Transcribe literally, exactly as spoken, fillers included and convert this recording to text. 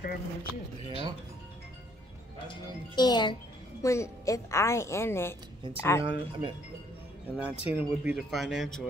Yeah. And when if I in it, And Tiana, I mean, and Tina would be the financial.